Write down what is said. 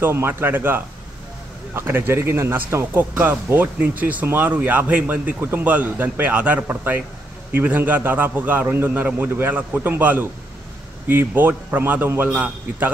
మాట్లాడగా అక్కడ జరిగిన నష్టం ఒక్కొక్క బోట్ నుంచి సుమారు 50 మంది కుటుంబాలు దానిపై ఆధారపడతాయి. ఈ విధంగా దాదాపుగా 2.5-3 వేల కుటుంబాలు ఈ బోట్ ప్రమాదం వలన ఈ.